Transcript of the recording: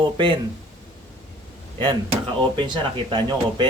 Open. Yan, naka-open siya. Nakita nyo, open.